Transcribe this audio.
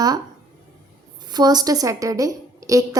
हा first Saturday 1.